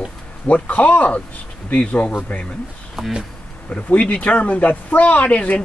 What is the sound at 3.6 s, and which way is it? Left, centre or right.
Speech, left.